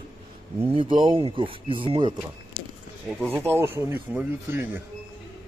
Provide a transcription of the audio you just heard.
Недоумков из метро. Вот из-за того, что у них на витрине.